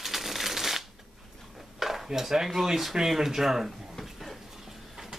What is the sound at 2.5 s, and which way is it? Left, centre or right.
Speech, centre.